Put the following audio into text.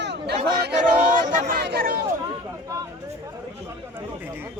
دفع کرو، دفع کرو۔